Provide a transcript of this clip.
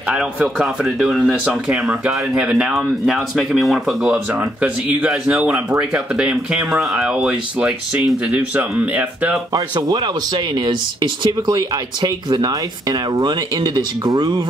I don't feel confident doing this on camera. God in heaven, now it's making me want to put gloves on. Because you guys know when I break out the damn camera, I always like seem to do something effed up. Alright, so what I was saying is typically I take the knife and I run it into this groove